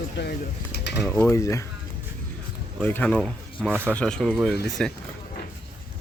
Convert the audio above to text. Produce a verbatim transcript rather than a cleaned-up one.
ওই যে ওইখানেও মাছ আসা শুরু করে দিছে।